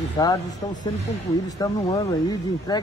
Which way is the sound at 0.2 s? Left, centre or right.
Centre.